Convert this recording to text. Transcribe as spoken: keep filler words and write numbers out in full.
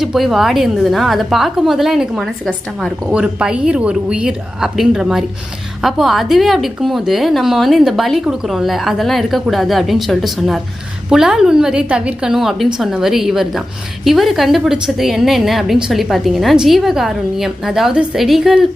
போய் வாடி இருந்ததுன்னா அதை பார்க்கும் போதெல்லாம் எனக்கு மனசு கஷ்டமாக இருக்கும். ஒரு பயிர் ஒரு உயிர் அப்படின்ற மாதிரி. அப்போது அதுவே அப்படி இருக்கும்போது நம்ம வந்து இந்த பலி கொடுக்குறோம்ல, அதெல்லாம் இருக்கக்கூடாது அப்படின்னு சொல்லிட்டு சொன்னார். புலால் உண்பதை தவிர்க்கணும் அப்படின்னு சொன்னவர் இவர் தான். இவர் கண்டுபிடிச்சது என்ன என்ன அப்படின்னு சொல்லி பார்த்தீங்கன்னா ஜீவகாருண்யம், அதாவது செடிகள்.